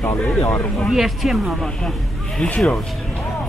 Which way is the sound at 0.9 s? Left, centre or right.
Centre.